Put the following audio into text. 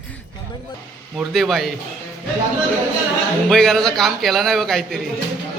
मुर्दे बाई, मुंबईकराचं काम केलं नाही बघ काहीतरी.